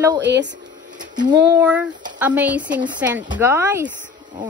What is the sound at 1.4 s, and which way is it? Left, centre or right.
A woman's voice, centre.